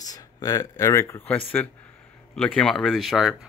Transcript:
That Eric requested. Look, came out really sharp.